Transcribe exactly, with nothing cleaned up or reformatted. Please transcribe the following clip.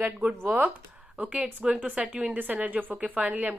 Get good work. Okay, it's going to set you in this energy of, okay, finally I'm